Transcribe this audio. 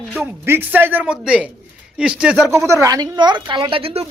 একদম বিগ সাইজের মধ্যে স্ট্রেচার কবুতর, রানিং নর, কালারটা কিন্তু।